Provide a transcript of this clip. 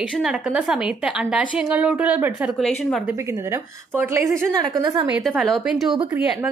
നടക്കുന്ന സമയത്ത് അണ്ഡാശയങ്ങളിലോട്ടുള്ള blood circulation വർദ്ധിപ്പിക്കുന്നതിനും ഫെർട്ടിലൈസേഷൻ നടക്കുന്ന സമയത്ത് ഫലോപ്യൻ ട്യൂബ് ക്രിയാത്മക.